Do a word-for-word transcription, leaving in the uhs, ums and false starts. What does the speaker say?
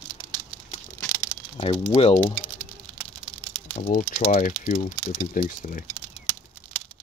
I will, I will try a few different things today.